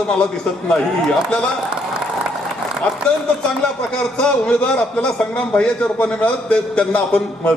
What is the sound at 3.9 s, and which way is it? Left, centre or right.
A man's voice, centre.